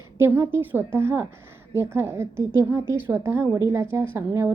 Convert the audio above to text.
तेव्हा ती स्वतः वडिलाच्या सांगण्यावरून.